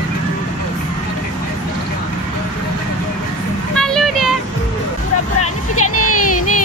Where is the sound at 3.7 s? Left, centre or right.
Centre.